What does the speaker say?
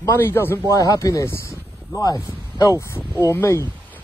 Money doesn't buy happiness, life, health, or me.